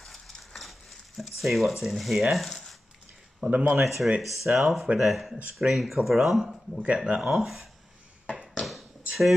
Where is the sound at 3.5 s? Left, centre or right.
Right.